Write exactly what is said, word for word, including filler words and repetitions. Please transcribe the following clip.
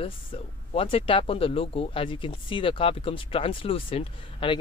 So once I tap on the logo, as you can see, the car becomes translucent and I can